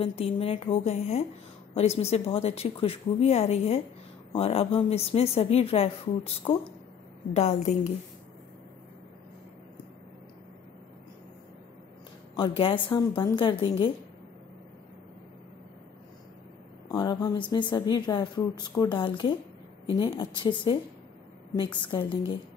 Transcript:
3 minute हो गए हैं और इसमें से बहुत अच्छी खुशबू भी आ रही है। और अब हम इसमें सभी ड्राई फ्रूट्स को डाल देंगे और गैस हम बंद कर देंगे। और अब हम इसमें सभी ड्राई फ्रूट्स को डाल के इन्हें अच्छे से मिक्स कर लेंगे।